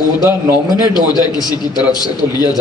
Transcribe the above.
ओहदा नॉमिनेट हो जाए किसी की तरफ से तो लिया।